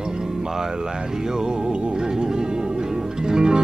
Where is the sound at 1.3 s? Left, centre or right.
Right.